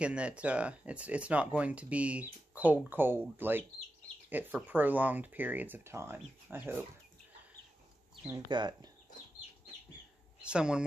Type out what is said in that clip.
That it's not going to be cold, cold like it for prolonged periods of time, I hope. And we've got someone.